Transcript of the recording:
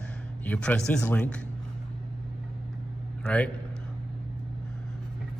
You press this link, right?